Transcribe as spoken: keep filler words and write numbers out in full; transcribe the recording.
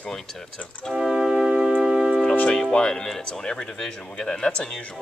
Going to, to, and I'll show you why in a minute. So on every division we'll get that, and that's unusual.